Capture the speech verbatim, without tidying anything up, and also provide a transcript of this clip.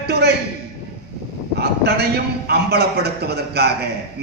கட்டுரை அத்தனையும் அம்பலப்படுத்துவதற்காக.